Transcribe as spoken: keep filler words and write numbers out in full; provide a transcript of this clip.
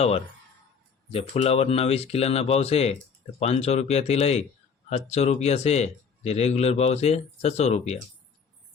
ફુલાવર, જે ફુલાવરના વીસ કિલોના ભાવ છે તે પાંચસો રૂપિયાથી લઈ સાતસો રૂપિયા છે, જે રેગ્યુલર ભાવ છે છસો રૂપિયા.